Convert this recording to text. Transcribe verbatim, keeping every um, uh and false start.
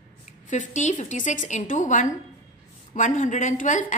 fifty, fifty-six into one, one hundred twelve.